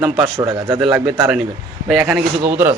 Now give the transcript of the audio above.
একদম 500 টাকা, যাদের লাগবে তারা নেবেন। ভাই এখানে কিছু কবুতর আছে।